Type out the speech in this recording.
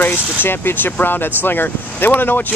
Race, the championship round at Slinger. They want to know what you